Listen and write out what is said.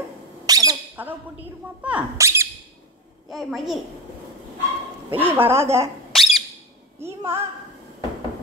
கதவு பூட்டிருமாப்பா. ஏய் மயில், வெளியே வராத. ஈமா.